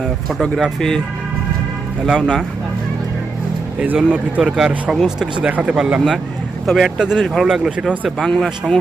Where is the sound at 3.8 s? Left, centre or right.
Right.